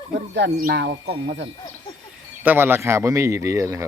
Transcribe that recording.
เพิ่นย่านหน้าออกกล้องมาซั่น แต่ว่าราคาบ่มีอีหลีนะครับ